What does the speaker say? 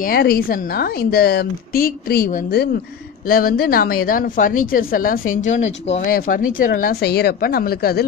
ஏன் ரீசன்னா, இந்த டீக் ட்ரீ வந்து நாம் ஏதாவது ஃபர்னிச்சர்ஸ் எல்லாம் செஞ்சோன்னு வச்சுக்கோவேன், ஃபர்னிச்சர் எல்லாம் செய்கிறப்ப நம்மளுக்கு அது.